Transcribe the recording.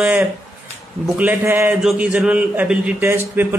है बुकलेट है जो कि general ability test paper.